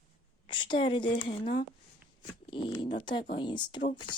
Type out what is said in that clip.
4 dychy, no. I do tego instrukcja.